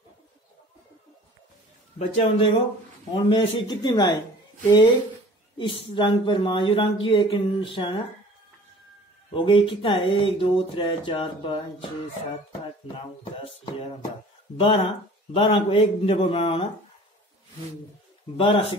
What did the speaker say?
बच्चा, हून देखो, हून मैं इसी कितनी बनाई? एक इस रंग पर मान, यो रंग की एक निशाना हो गई। कितना? 1, 2, 3, 4, 5, 6, 7, 8, 9, 10, 11, 12। 12, 12 को एक डब्बा बनाना होना। 12।